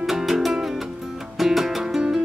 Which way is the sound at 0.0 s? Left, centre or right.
Centre.